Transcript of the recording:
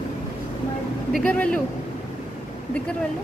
దగ్గర వెళ్ళు, దగ్గర వెళ్ళు.